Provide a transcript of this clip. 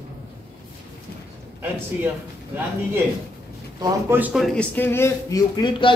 HCF। ध्यान दीजिए, तो हमको इसको इसके लिए यूक्लिड का।